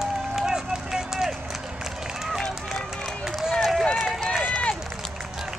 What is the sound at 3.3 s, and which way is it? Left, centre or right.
Run, centre.